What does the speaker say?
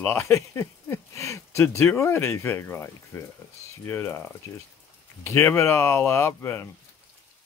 Like to do anything like this, you know, just give it all up and.